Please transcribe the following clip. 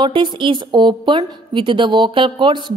Glottis is open with the vocal cords.